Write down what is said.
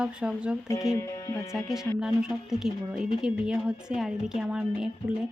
সব থেকে বাচ্চাকে সামলানো সব থেকে বড়। এদিকে বিয়ে হচ্ছে আর এদিকে আমার মেয়ে খুলে।